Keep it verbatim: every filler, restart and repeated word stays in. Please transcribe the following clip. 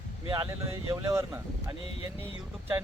मी आलेलो आहे येवल्यावरनं आणि यांनी यूट्यूब चॅनल.